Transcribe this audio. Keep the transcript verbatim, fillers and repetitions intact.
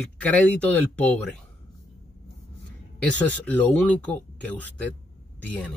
El crédito del pobre. Eso es lo único que usted tiene.